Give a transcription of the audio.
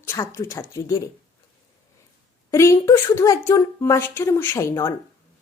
ছাত্রছাত্রীদের। রিন্টু শুধু একজন মাস্টারমশাই নন।